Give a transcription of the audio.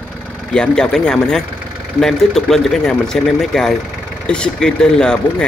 Dạ em chào cả nhà mình ha. Hôm nay em tiếp tục lên cho cả nhà mình xem em máy cày Iseki TL